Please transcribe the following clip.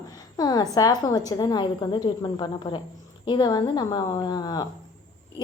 சாஃபும் வச்சு தான் நான் இதுக்கு வந்து ட்ரீட்மெண்ட் பண்ண போகிறேன். இதை வந்து நம்ம.